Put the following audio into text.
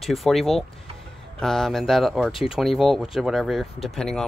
240 volt, and that, or 220 volt, which is whatever, depending on